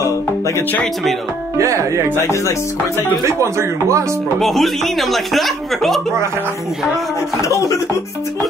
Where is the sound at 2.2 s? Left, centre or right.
Left.